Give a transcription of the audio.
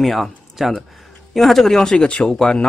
面啊，这样子，因为它这个地方是一个囚关，然